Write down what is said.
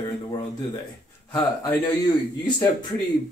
In the world, do they? I know you used to have pretty